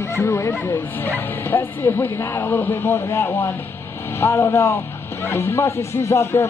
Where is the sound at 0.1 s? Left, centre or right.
Left.